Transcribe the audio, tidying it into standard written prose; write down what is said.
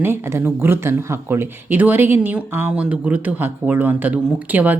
ಅದನ್ನು ಗುರುತನ್ನು ಹಾಕ್ಕೊಳ್ಳಿ. ಇದುವರೆಗೆ ನೀವು ಆ ಒಂದು ಗುರುತು ಹಾಕಿಕೊಳ್ಳುವಂಥದ್ದು ಮುಖ್ಯವಾಗಿ.